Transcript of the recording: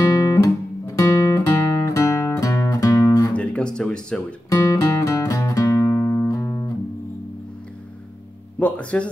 Dali kan s ttawil, s ttawil. Bon, tefyar